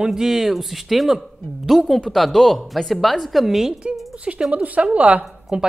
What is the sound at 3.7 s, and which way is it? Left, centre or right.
Speech, right.